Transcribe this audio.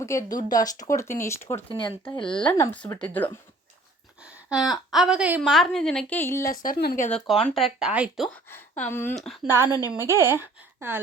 ದುಡ್ಡು ಅಷ್ಟು ಕೊಡ್ತೀನಿ, ಇಷ್ಟು ಕೊಡ್ತೀನಿ ಅಂತ ಎಲ್ಲ ನಂಬಿಸ್ಬಿಟ್ಟಿದ್ಳು. ಆವಾಗ ಈ ಮಾರನೇ ದಿನಕ್ಕೆ, ಇಲ್ಲ ಸರ್, ನನಗೆ ಅದು ಕಾಂಟ್ರ್ಯಾಕ್ಟ್ ಆಯಿತು, ನಾನು ನಿಮಗೆ.